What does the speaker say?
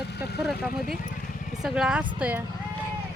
त्या फरकामध्ये हे सगळं असतं या.